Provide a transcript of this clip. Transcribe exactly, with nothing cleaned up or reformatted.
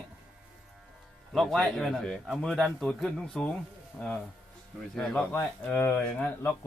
ล็อกไว้เออนั่นเอามือดันตูดขึ้นสูงสูงๆเออ ดูเฉย เออล็อกไว้เอออย่างนั้นล็อก